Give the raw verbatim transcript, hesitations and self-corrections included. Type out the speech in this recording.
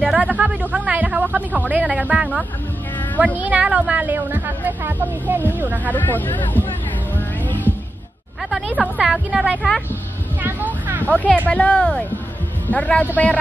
เดี๋ยวเราจะเข้าไปดูข้างในนะคะ ว่าเขามีของเล่นอะไรกันบ้างเนาะ วันนี้นะเรามาเร็วนะคะแม่ค้าก็มีแค่นี้อยู่นะคะ ทุกคน อ่ะตอนนี้สองสาวกินอะไรคะ ชาโมค่ะ โอเคไปเลย แล้วเราจะไป